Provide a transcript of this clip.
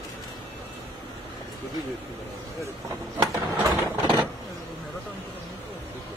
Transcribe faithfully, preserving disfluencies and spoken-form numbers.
(no speech)